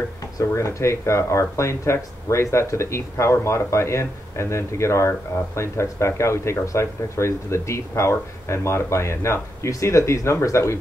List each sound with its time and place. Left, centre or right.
0.4 s speech: left